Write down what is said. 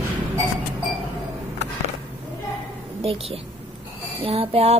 देखिए यहाँ पे आप।